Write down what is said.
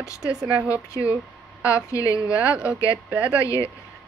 Watch this, and I hope you are feeling well or get better.